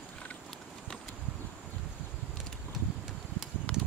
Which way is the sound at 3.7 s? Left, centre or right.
Left.